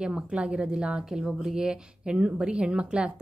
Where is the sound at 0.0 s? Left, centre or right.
Centre.